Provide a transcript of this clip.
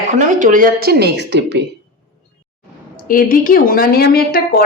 এখন আমি চলে যাচ্ছি নেক্সট স্টেপে। এদিকে উনানে আমি একটা।